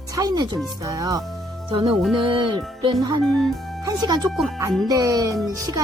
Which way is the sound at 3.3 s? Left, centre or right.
Centre.